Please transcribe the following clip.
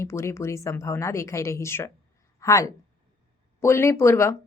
પૂરેપૂરી સંભાવના દેખાઈ રહી છે. હાલ પુલની પૂર્વ